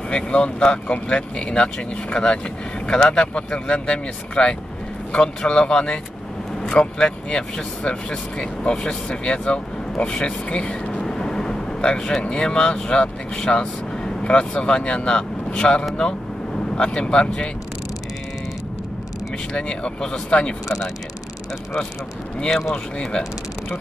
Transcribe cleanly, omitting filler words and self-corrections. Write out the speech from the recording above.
Wygląda kompletnie inaczej niż w Kanadzie. Kanada pod tym względem jest kraj kontrolowany kompletnie, wszyscy wiedzą o wszystkich, także nie ma żadnych szans pracowania na czarno, a tym bardziej myślenie o pozostaniu w Kanadzie. To jest po prostu niemożliwe.